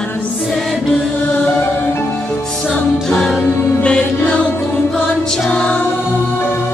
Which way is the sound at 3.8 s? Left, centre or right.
Centre.